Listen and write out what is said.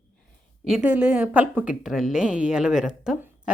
ಇದಿಲ್ pulp ಕಿಟ್ರಲ್ಲಿ ಈ ಅಲೋವೆರತ್ತು.